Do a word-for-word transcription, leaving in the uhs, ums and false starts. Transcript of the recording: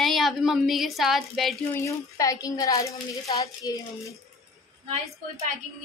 मैं यहाँ पे मम्मी के साथ बैठी हुई हूँ, पैकिंग करा रही हूँ मम्मी के साथ। ये मम्मी। गाइस कोई पैकिंग।